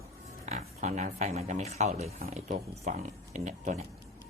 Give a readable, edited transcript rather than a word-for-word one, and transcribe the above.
อ่ะเพราะนั้นไฟมันจะไม่เข้าเลยของไอตัวหูฟังไอเนี่ยตัวเนี้ย